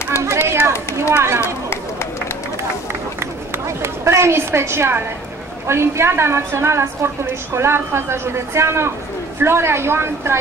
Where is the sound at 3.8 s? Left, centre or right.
Right.